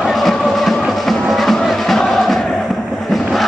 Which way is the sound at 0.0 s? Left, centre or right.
Centre.